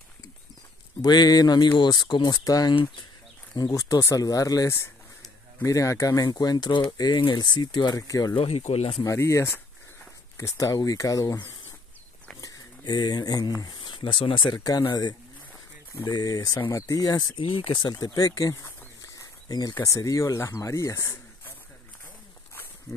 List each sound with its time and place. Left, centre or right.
1.0 s speech: left
1.8 s speech: left
2.4 s speech: left
3.7 s speech: left
4.6 s speech: left
9.0 s speech: left
12.4 s a sound: left
13.8 s speech: left
14.7 s speech: left
17.4 s speech: left
17.9 s speech: left
19.4 s speech: left
19.7 s speech: left
22.9 s speech: left